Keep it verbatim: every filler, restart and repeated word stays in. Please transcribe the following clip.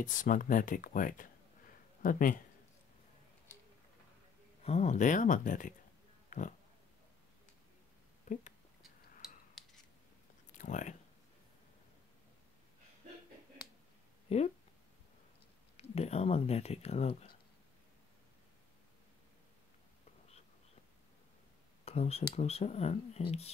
It's magnetic. Wait, let me. Oh, they are magnetic. Look. Pick. Wait. Yep. They are magnetic. Look. Closer, closer, and it's.